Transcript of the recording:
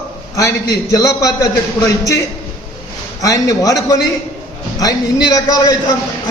ఆయనకి జిల్లా పార్టీ అధ్యక్షుడు కూడా ఇచ్చి ఆయన్ని వాడుకొని ఆయన్ని ఇన్ని రకాలుగా అయితే.